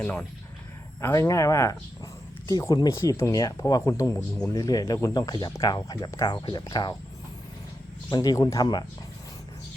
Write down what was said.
นอน เอาง่ายๆว่าที่คุณไม่คีบตรงเนี้ยเพราะว่าคุณต้องหมุนหมุนเรื่อยๆ แล้วคุณต้องขยับกาวขยับกาวขยับกาว บางทีคุณทำอ่ะ